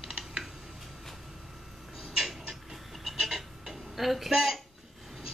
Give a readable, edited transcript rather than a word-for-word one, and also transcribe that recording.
Okay. But.